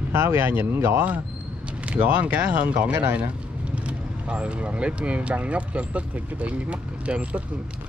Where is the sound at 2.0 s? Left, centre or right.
Right.